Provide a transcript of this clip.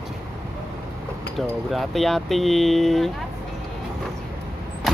Duh, berhati-hati.